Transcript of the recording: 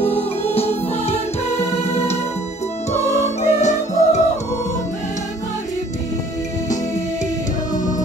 Ufalme wa mbingu umekaribia.